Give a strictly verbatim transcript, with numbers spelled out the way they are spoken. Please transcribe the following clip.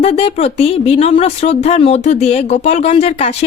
প্রতি বিনম্র শ্রদ্ধার মধ্য দিয়ে গোপালগঞ্জের কাশিয়া।